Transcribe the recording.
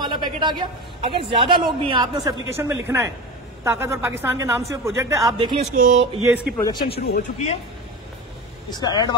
वाला पैकेट आ गया। अगर ज्यादा लोग भी हैं, आपने उस एप्लीकेशन में लिखना है ताकतवर पाकिस्तान के नाम से प्रोजेक्ट है, आप देख लें इसको, ये इसकी प्रोजेक्शन शुरू हो चुकी है, इसका एड।